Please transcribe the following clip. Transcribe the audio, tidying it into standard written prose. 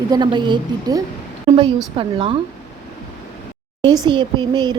இதை நம்ம ஏற்றிட்டு திரும்ப யூஸ் பண்ணலாம். ஏசி எப்பயுமே.